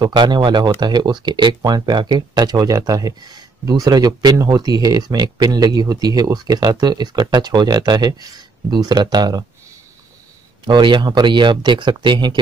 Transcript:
सुखाने वाला होता है उसके एक पॉइंट पे आके टच हो जाता है। दूसरा जो पिन होती है, इसमें एक पिन लगी होती है, उसके साथ इसका टच हो जाता है दूसरा तार। और यहाँ पर ये आप देख सकते हैं कि।